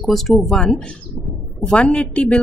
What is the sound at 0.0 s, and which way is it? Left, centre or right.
A woman's voice, centre.